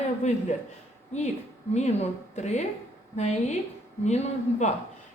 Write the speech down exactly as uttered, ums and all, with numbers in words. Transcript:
Вигляд х мінус три на х мінус два.